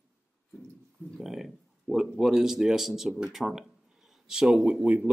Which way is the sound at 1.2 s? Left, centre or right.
Centre.